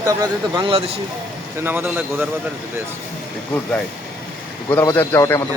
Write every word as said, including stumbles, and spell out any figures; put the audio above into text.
তো আমরা যেহেতু বাংলাদেশি, সেজন্য আমাদের মধ্যে গোদার বাজার best. Good, right. গোদার বাজার যাওয়াটাই আমাদের।